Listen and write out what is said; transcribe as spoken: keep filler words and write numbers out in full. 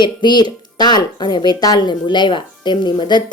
વીર તાલ અને બેતાલને બોલાવ્યા. તેમની મદદથી.